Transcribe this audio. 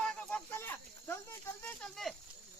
કોક ચાલ્યા. જલ્દી જલ્દી જલ્દી.